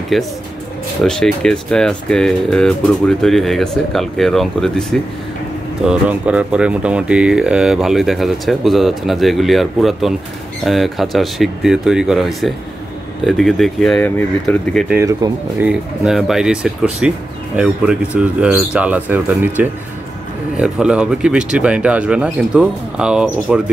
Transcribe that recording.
Case. তো সেই কেসটাই আজকে পুরোপুরি তৈরি হয়ে গেছে, কালকে রং করে দিছি। তো রং করার পরে মোটামুটি ভালোই দেখা যাচ্ছে, বোঝা যাচ্ছে না যে এগুলি আর পুরাতন খাঁচার শিক দিয়ে তৈরি করা হয়েছে। তো এদিকে দেখি আমি ভিতরের দিকে এটা এরকম এই বাইরে সেট করছি, উপরে কিছু চাল আছে ওটার নিচে। এর ফলে হবে কি বৃষ্টির পানিটা আসবে না, কিন্তু উপরের দিকে।